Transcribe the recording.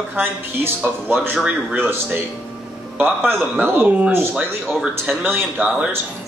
Kind piece of luxury real estate. Bought by LaMelo for slightly over $10 million.